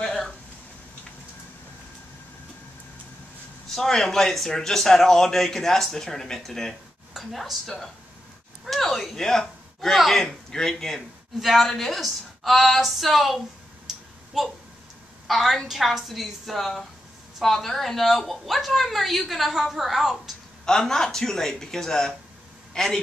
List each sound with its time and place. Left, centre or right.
0.0 s a sound: centre
3.7 s a man's voice: centre
11.3 s a woman's voice: centre
13.8 s a sound: centre
15.2 s a woman's voice: centre
20.6 s a man's voice: centre